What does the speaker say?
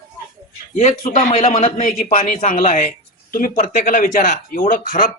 एक सुद्धा महिला म्हणत नाही की पाणी चांगलं आहे. तुम्ही प्रत्येकाला विचारा, एवढं खराब.